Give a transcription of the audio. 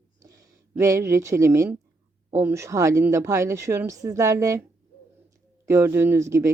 Ve reçelimin olmuş halini de paylaşıyorum sizlerle. Gördüğünüz gibi.